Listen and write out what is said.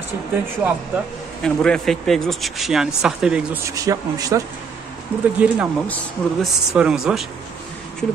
Gerçekte şu altta. Yani buraya fake bir egzoz çıkışı, yani sahte bir egzoz çıkışı yapmamışlar. Burada geri lambamız, burada da sis farımız var. Şöyle.